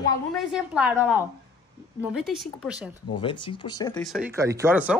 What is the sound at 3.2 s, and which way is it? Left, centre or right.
Speech, centre.